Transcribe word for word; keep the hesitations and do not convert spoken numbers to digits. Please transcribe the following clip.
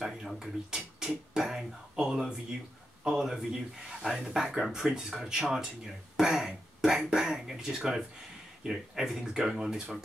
About, you know, I'm going to be tick, tick, bang, all over you, all over you. And in the background, Prince is kind of chanting, you know, bang, bang, bang. And it's just kind of, you know, everything's going on in this one.